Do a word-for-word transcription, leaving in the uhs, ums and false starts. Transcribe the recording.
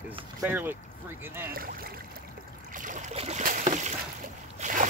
Is barely freaking in.